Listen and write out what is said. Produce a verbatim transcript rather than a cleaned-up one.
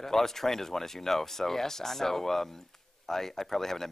Well, I was trained as one, as you know. So yes, I know. So um, I, I probably have an